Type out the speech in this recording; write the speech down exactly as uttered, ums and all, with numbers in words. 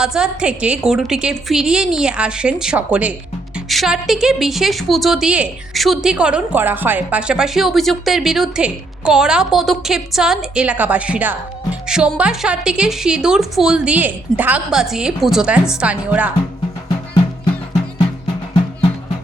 বাজার থেকে গরুটিকে ফিরিয়ে নিয়ে আসেন সকলে। ষাঁড়টিকে বিশেষ পুজো দিয়ে শুদ্ধিকরণ করা হয়। পাশাপাশি অভিযুক্তের বিরুদ্ধে কড়া পদক্ষেপ চান এলাকাবাসীরা। সোমবার ষাঁড়টিকে সিঁদুর ফুল দিয়ে ঢাক বাজিয়ে পুজো দেন স্থানীয়রা।